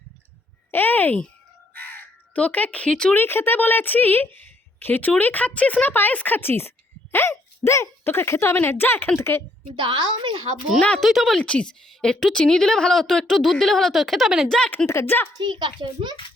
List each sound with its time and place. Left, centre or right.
0.7 s a sound: left
1.7 s crow: left
3.2 s a woman's voice: left
9.7 s a woman's voice: right
10.8 s a woman's voice: centre
11.0 s speech: centre
11.3 s a woman's voice: centre
14.4 s a woman's voice: centre
14.8 s speech: left
15.4 s a child's voice: right